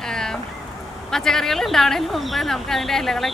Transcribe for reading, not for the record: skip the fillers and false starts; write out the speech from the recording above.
പച്ചക്കറികൾ ഉണ്ടാവുന്നതിന് മുമ്പ് നമുക്ക് അതിന്റെ ഇലകളൊക്കെ.